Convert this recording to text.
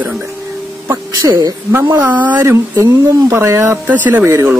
പേരുണ്ട്. പക്ഷേ നമ്മൾ ആരും എങ്ങും പറയാത്ത ചില പേരുകളുണ്ട്.